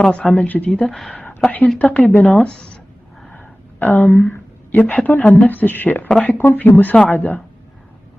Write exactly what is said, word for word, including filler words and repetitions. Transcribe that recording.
فرص عمل جديدة، راح يلتقي بناس يبحثون عن نفس الشيء، فراح يكون في مساعدة.